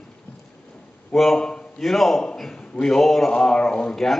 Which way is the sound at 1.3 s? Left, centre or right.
Centre.